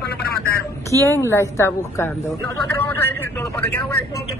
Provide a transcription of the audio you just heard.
Para matar. ¿Quién la está buscando? Nosotros vamos a decir todo, porque yo no voy a decir mucho.